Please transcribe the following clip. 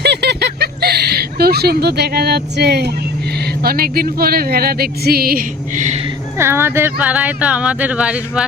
খুব সুন্দর দেখা যাচ্ছে। অনেকদিন পরে ভেড়া দেখছি আমাদের পাড়ায়, তো আমাদের বাড়ির পাশে।